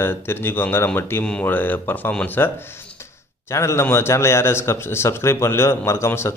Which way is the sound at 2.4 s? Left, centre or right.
Left.